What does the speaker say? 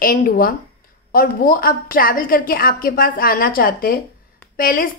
And हुआ और वो अब ट्रैवल करके आपके पास आना चाहते हैं। पहले।